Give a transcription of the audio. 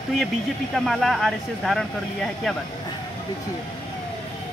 तो ये बीजेपी का माला आरएसएस धारण कर लिया है, क्या बात है? देखिए।